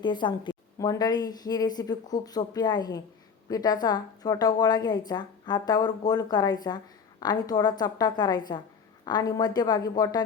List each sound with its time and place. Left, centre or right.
0.0 s a woman's voice: centre